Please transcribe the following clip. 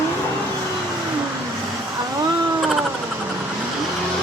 Ah.